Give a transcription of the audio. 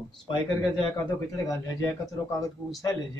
सफाई करके जाए का तो कितने खा लिया जाए, कचरो कागज को सह ले।